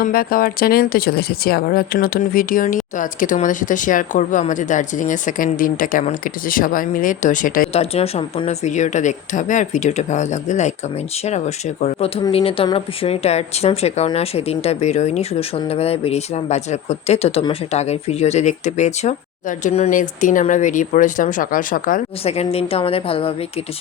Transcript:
Back our channel. তো চলে এসেছি আবারও একটা নতুন ভিডিও নিয়ে। তো আজকে তোমাদের সাথে শেয়ার করব আমাদের দার্জিলিংয়ের সেকেন্ড দিনটা কেমন কেটেছে সবাই মিলে। তো সেটাই, তার জন্য সম্পূর্ণ ভিডিওটা দেখতে হবে। আর ভিডিওটা ভালো লাগলে like, comment, share অবশ্যই করো। প্রথম দিনে তো আমরা ভীষণই টায়ার্ড ছিলাম, সে কারণে আর সেদিনটা বেরোয়নি, শুধু সন্ধ্যাবেলায় বেরিয়েছিলাম বাজার করতে। তো তোমরা সেটা আগের ভিডিওতে দেখতে পেয়েছো। তার জন্য নেক্সট দিন আমরা বেরিয়ে পড়েছিলাম সকাল সকাল। তো সেকেন্ড দিনটা আমাদের ভালোভাবেই কেটেছে।